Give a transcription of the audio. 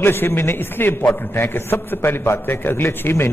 अगले 6 महीने इसलिए इंपॉर्टेंट है कि सबसे पहली बात है कि अगले 6 महीने।